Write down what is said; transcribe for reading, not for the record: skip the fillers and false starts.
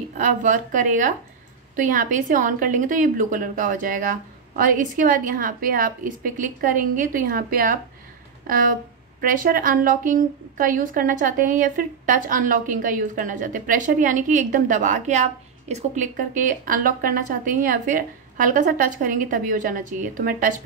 Work करेगा। तो यहाँ पे इसे ऑन कर लेंगे तो ये ब्लू कलर का हो जाएगा। और इसके बाद यहाँ पे आप इस पर क्लिक करेंगे तो यहाँ पे आप प्रेशर अनलॉकिंग का यूज़ करना चाहते हैं या फिर टच अनलॉकिंग का यूज़ करना चाहते हैं। प्रेशर यानी कि एकदम दबा के आप इसको क्लिक करके अनलॉक करना चाहते हैं या फिर हल्का सा टच करेंगे तभी हो जाना चाहिए। तो मैं टच।